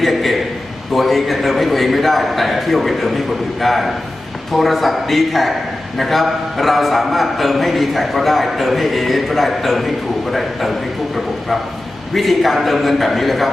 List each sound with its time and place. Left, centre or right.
0.0 s a sound: centre
0.9 s a man's voice: centre
12.1 s a man's voice: centre